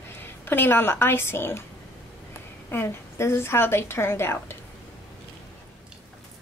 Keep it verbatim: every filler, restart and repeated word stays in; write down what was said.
Putting on the icing. And this is how they turned out.